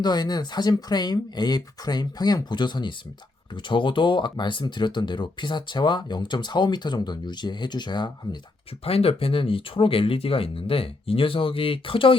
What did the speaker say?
뷰파인더에는 사진 프레임, AF 프레임, 평행 보조선이 있습니다. 그리고 적어도 아까 말씀드렸던 대로 피사체와 0.45m 정도는 유지해 주셔야 합니다. 뷰파인더 옆에는 이 초록 LED가 있는데 이 녀석이 켜져